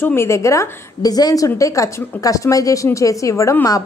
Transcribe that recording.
మీ దగ్గర డిజైన్స్ ఉంటే కస్టమైజేషన్ చేసి ఇవ్వడం మా